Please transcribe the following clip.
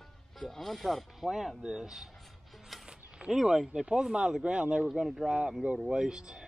So I'm going to try to plant this. Anyway, they pulled them out of the ground. They were going to dry up and go to waste.